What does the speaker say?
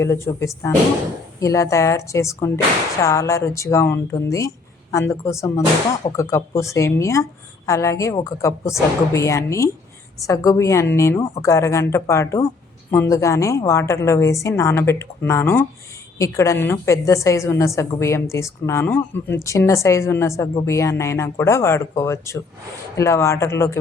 చూపిస్తాను. ఇలా తయారు చేసుకుంటే చాలా రుచిగా ఉంటుంది. అందుకోసం ముందుగా ఒక కప్పు సేమియా, అలాగే ఒక కప్పు సగ్గుబియ్యాన్ని నేను ఒక అరగంట పాటు ముందుగానే వాటర్లో వేసి నానబెట్టుకున్నాను. ఇక్కడ నేను పెద్ద సైజు ఉన్న సగ్గుబియ్యం తీసుకున్నాను. చిన్న సైజు ఉన్న సగ్గుబియ్యాన్ని అయినా కూడా వాడుకోవచ్చు. ఇలా వాటర్లోకి.